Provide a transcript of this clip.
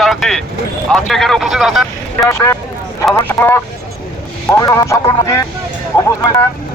জানাচ্ছি। আজকে এখানে উপস্থিত আছেন সাধারণ সম্পাদক মমিনুল হক স্বপন উপস্থিত।